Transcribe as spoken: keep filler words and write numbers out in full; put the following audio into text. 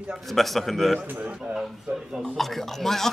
It's the best I can do. I, mate, I